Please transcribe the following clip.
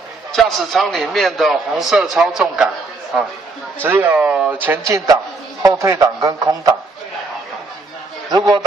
驾驶舱里面的红色操纵杆啊，只有前进档、后退档跟空档。如果